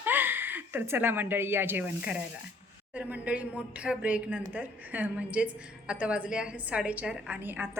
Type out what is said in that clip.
तर चला मंडळी, या जेवण करायला. तर मंडळी, मोठ्या ब्रेकनंतर म्हणजेच आता वाजले आहेत 4:30 आणि आता.